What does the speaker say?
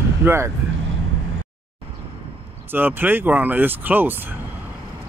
Red. The playground is closed.